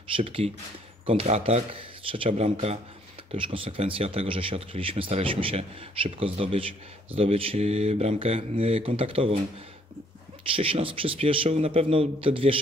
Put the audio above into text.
Szybki kontratak. Trzecia bramka to już konsekwencja tego, że się odkryliśmy, staraliśmy się szybko zdobyć bramkę kontaktową. Czy Śląsk przyspieszył? Na pewno te dwie